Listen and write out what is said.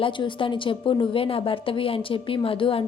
చూస్తాను చెప్పు, నువ్వే నా భర్తవి అని చెప్పి మధు.